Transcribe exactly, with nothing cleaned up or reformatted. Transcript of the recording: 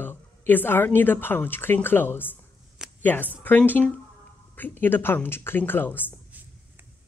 Is our needle punch clean clothes? Yes, printing needle punch clean clothes.